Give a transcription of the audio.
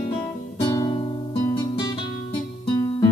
(no speech)